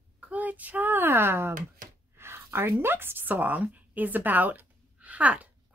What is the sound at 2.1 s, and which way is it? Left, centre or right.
A woman's voice, right.